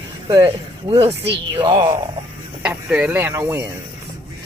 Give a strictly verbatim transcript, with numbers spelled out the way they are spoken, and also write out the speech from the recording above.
But we'll see you all after Atlanta wins.